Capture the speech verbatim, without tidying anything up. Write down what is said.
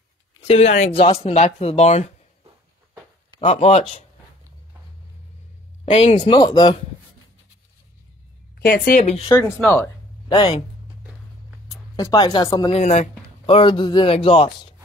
See, we got an exhaust in the back of the barn. Not much. Man, you can smell it though. Can't see it, but you sure can smell it. Dang. This pipe's got something in there other than exhaust.